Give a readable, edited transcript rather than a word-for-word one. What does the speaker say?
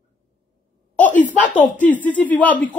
Oh, it's part of things títí fi wá.